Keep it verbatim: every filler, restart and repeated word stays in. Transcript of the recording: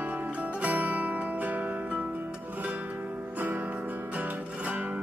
(no speech)